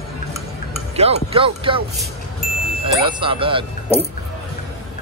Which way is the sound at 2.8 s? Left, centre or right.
Centre.